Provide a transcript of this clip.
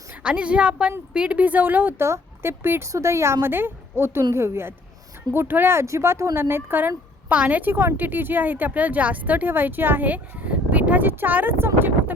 आणि जे आपण पीठ भिजवलं होतं ते पीठसुद्धा यामध्ये ओतून घेऊयात. गुठळ्या अजिबात होणार नाहीत, कारण पाण्याची क्वांटिटी जी आहे ती आपल्याला जास्त ठेवायची आहे. पिठाचे 4च चमचे फक्त.